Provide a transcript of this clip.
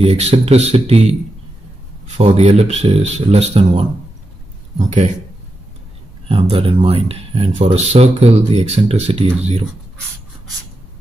The eccentricity for the ellipse is less than 1. Okay, have that in mind. And for a circle, the eccentricity is 0.